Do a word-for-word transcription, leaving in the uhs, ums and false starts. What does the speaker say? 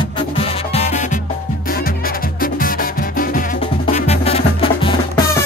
(no speech)